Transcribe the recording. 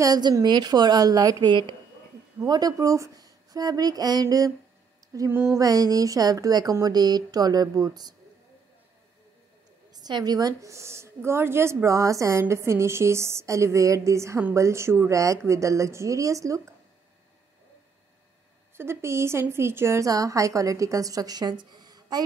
Shelves made for a lightweight, waterproof fabric and remove any shelf to accommodate taller boots. So everyone, gorgeous brass and finishes elevate this humble shoe rack with a luxurious look. So the piece and features are high quality constructions.